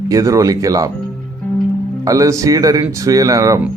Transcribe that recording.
எதிரொலிக்கலாம், அல்லது சீடரின் சுயநலம்.